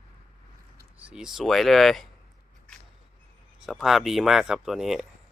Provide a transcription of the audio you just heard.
สีสวยเลย สภาพดีมากครับตัวนี้